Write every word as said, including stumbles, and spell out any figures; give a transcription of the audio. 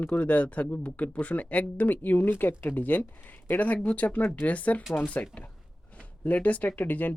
করে দেওয়া থাকবে বুকের পোর্শনে, একদমই ইউনিক একটা ডিজাইন। এটা থাকবে হচ্ছে আপনার ড্রেসের ফ্রন্ট সাইডটা, লেটেস্ট একটা ডিজাইন।